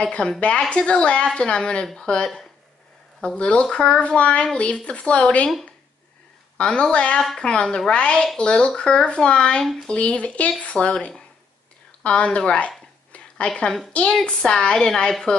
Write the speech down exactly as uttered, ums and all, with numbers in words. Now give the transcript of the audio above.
I come back to the left and I'm going to put a little curved line, leave the floating on the left, come on the right, little curved line, leave it floating on the right. I come inside and I put